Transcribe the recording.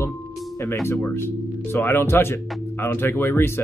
It makes it worse. So I don't touch it. I don't take away reset.